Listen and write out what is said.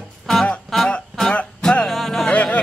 Ha ha ha. La la.